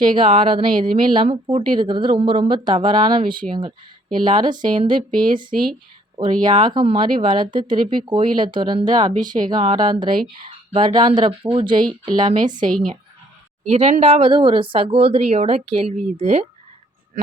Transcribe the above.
ஆராதனை எதுவுமே இல்லாமல் பூட்டி இருக்கிறது ரொம்ப ரொம்ப தவறான விஷயங்கள். எல்லாரும் சேர்ந்து பேசி ஒரு யாகம் மாதிரி வளர்த்து திருப்பி கோயிலை திறந்து அபிஷேகம், ஆராதனை, வருடாந்திர பூஜை எல்லாமே செய்யுங்க. இரண்டாவது ஒரு சகோதரியோட கேள்வி இது.